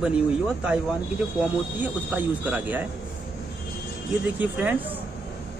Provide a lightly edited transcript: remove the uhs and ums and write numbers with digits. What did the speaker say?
बनी हुई है और ताइवान की जो फॉर्म होती है उसका यूज़ करा गया है। ये देखिए फ्रेंड्स।